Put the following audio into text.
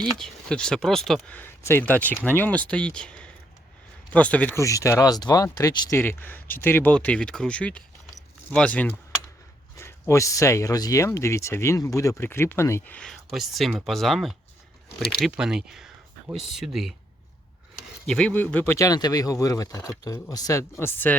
Тут все просто, цей датчик на ньому стоїть. Просто відкручуєте раз, два, три, чотири. Чотири болти відкручуєте. У вас він ось цей роз'єм, дивіться, він буде прикріплений ось цими пазами, прикріплений ось сюди. І ви потягнете, ви його вирвете. Тобто ось це.